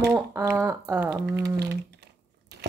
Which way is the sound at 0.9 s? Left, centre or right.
Right.